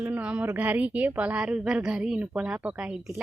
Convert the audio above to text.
ଆମର୍ ଘାରିକେ, ପହ୍ଲା ରୁଇବାର ଘାରି, ଇନୁ ପହ୍ଲା ପକା ହେଇଥିଲା।